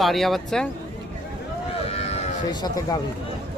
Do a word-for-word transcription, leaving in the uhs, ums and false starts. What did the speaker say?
আড়িয়া বাচ্চা, সেই সাথে গাভী।